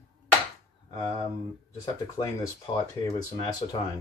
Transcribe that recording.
Just have to clean this pipe here with some acetone.